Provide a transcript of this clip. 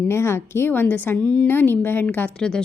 ಎಣ್ಣೆ ಹಾಕಿ ಒಂದು ಸಣ್ಣ ನಿಂಬೆಹಣ್ಣು ಗಾತ್ರದಷ್ಟು.